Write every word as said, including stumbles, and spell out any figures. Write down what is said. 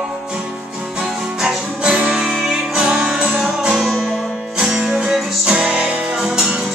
As you wait on the Lord, He'll give you strength.